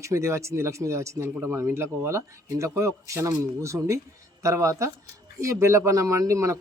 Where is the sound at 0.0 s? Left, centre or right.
Right.